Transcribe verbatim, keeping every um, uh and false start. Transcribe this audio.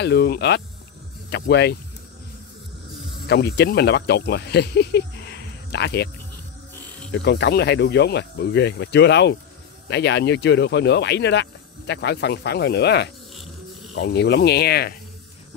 Lươn, ếch, chọc quê. Công việc chính mình là bắt chuột mà. Đã thiệt. Được con cống nó thấy đủ vốn mà, bự ghê mà chưa đâu. Nãy giờ như chưa được phần nửa bảy nữa đó. Chắc khoảng phần khoảng phần nửa à. Còn nhiều lắm nghe.